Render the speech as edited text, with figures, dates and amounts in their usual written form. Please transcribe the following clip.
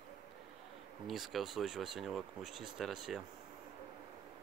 Низкая устойчивость у него к мучнистой росе.